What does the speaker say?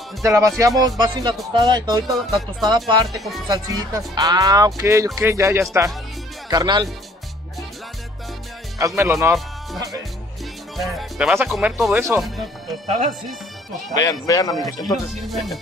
Te la vaciamos, vas sin la tostada y te doy la tostada aparte con tus salsitas. Ah, ok, ya está. Carnal, hazme el honor. Te vas a comer todo eso. Tostada sí es tostada. Vean, amigos. Entonces,